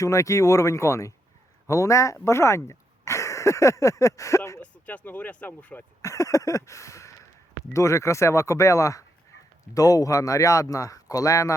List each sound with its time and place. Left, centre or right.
0.0 s speech: left
4.6 s speech: centre
6.0 s speech: left